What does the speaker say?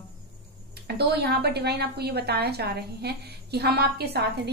तो यहाँ पर डिवाइन आपको ये बताना चाह रहे हैं कि हम आपके साथ हैं।